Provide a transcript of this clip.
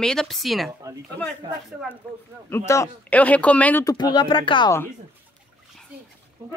Meio da piscina. Então, eu recomendo tu pular pra cá, ó. Sim.